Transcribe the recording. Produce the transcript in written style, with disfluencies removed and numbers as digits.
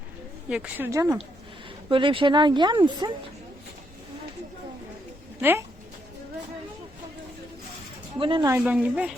Yakışır canım. Böyle bir şeyler giyer misin? Ne? Bu ne naylon gibi?